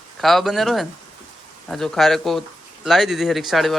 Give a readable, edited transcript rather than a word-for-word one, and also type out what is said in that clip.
ખાવા બનેલો હે ને. આ જો ખારેકો લાવી દીધી છે રિક્ષાવાળી.